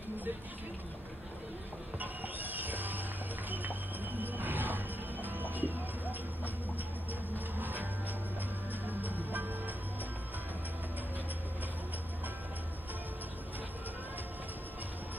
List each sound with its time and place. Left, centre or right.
2.0 s a sound: right
7.3 s music: right
8.8 s music: right